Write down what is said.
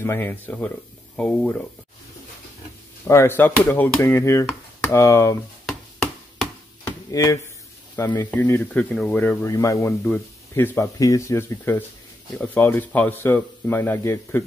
My hands, so hold up, hold up. All right, so I put the whole thing in here. If you're new to cooking or whatever, you might want to do it piece by piece, just because if all this piles up, you might not get cooked.